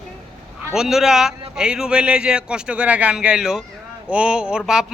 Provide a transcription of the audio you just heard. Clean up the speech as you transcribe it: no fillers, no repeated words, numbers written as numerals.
বন্ধুরা, এই রুবেলে যে কষ্ট করে গান গাইলো, ও ওর বাপ।